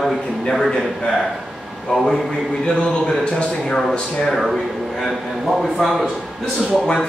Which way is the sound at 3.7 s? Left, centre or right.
Centre.